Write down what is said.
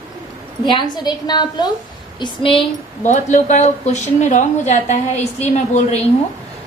ध्यान से देखना आप लोग, इसमें बहुत लोगों का क्वेश्चन में रॉन्ग हो जाता है, इसलिए मैं बोल रही हूँ।